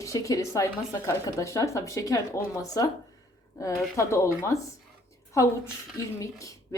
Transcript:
Şekeri saymazsak arkadaşlar, tabii şeker olmasa tadı olmaz. Havuç, irmik ve